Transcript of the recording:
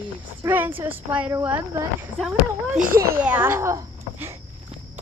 Ran into a spider web, but... Is that what that was? Yeah. Oh.